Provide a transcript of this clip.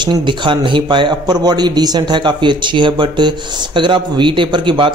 दिखा नहीं पाए। Upper body decent है, काफ़ी अच्छी है, बट अगर आप we taper की बात